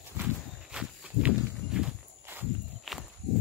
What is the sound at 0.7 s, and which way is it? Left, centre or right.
Walk, centre.